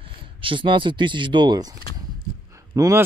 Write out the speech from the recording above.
16 тысяч долларов. Ну, у нас